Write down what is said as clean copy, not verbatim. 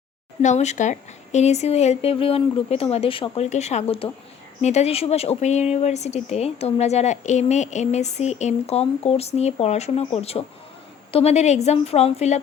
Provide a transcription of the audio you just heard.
নমস্কার, NSU help everyone গ্রুপে তোমাদের সকলকে স্বাগত। নেতাজি সুভাষ ওপেন ইউনিভার্সিটিতে তোমরা যারা MA, MSc, MCom course নিয়ে পড়াশোনা করছো, তোমাদের exam form fill up.